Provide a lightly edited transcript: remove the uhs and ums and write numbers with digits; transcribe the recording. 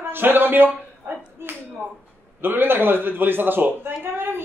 Solito bambino? Dove volevi andare quando volevi stare da solo? Sto in camera mia.